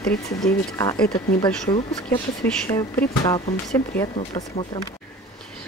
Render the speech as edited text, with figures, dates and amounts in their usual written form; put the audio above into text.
39. А этот небольшой выпуск я посвящаю приправам. Всем приятного просмотра.